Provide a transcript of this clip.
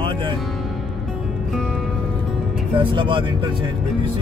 आ जाए फैसलाबाद इंटरचेंज पे। इसी।